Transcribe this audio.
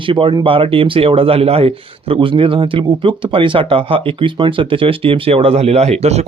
80.12 TMC एवढा झालेला आहे. तर उजनी धरणातील उपयुक्त पाणीसाठा हा 21.47 TMC एवढा झालेला आहे. दर्शक.